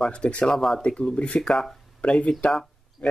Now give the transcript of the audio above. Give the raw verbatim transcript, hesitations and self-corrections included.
Tem que ser lavado, tem que lubrificar para evitar.